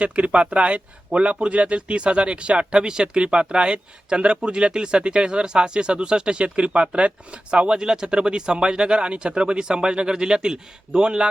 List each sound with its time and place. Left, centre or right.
0.0 s speech: right